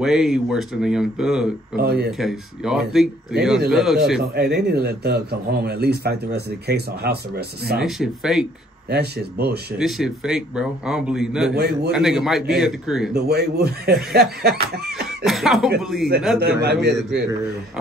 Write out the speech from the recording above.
Way worse than the Young Thug case. Y'all think the Young Thug shit. Hey, they need to let Thug come home and at least fight the rest of the case on house arrest or something. Man, this shit fake. That shit's bullshit. This shit fake, bro. I don't believe nothing. That nigga might be at the crib. The way Woody. I don't believe nothing. Might be at the crib.